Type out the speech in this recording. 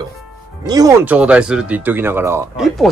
2本頂戴するって言っときながら、1本。